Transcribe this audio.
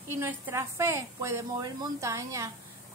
Y nuestra fe puede mover montañas.